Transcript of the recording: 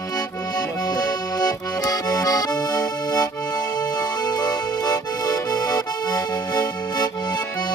(no speech)